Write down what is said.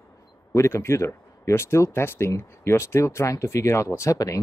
with a computer. You're still testing, you're still trying to figure out what's happening.